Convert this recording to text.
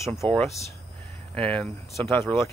them for us. And sometimes we're lucky.